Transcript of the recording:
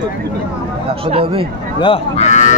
100 দেবে না।